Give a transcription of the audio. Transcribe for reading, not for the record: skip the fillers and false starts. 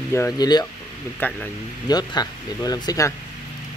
Nhiên liệu, bên cạnh là nhớt thả để nuôi lam xích ha.